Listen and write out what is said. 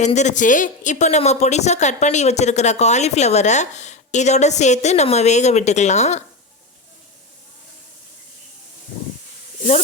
வெந்துருச்சு. இப்போ நம்ம பொடிசாக கட் பண்ணி வச்சுருக்கிற காலிஃப்ளவரை இதோட சேர்த்து நம்ம வேக விட்டுக்கலாம். இதோட.